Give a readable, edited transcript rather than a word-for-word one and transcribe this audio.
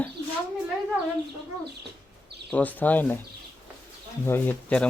લઈ જાઓ એમ તો કહું. તો જ થાય ને. જોઈએ અત્યારે.